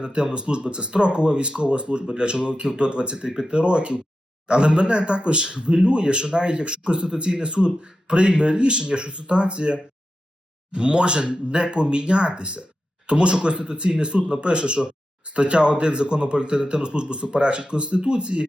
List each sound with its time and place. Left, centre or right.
0.0 s a man's voice: right